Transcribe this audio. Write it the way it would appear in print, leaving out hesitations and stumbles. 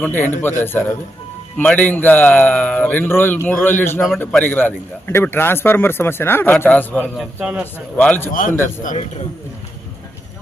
ఉంటే ఎండిపోతాయి సార్ అవి. మడి ఇంకా 2 రోజులు 3 రోజులు చేసినామంటే పనికిరాదు ఇంకా. అంటే ఇప్పుడు ట్రాన్స్ఫార్మర్ సమస్యనా? ట్రాన్స్ఫార్మర్ వాళ్ళు చెప్తుంటారు సార్.